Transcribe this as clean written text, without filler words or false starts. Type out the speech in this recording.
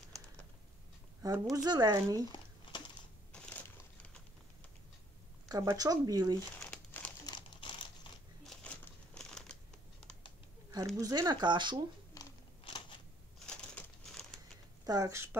Гарбуз зелений. Кабачок білий. Гарбузи на кашу. Так,